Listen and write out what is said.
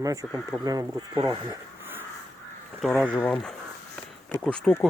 Менше там проблеми будуть з порогами. То раджу вам таку штуку.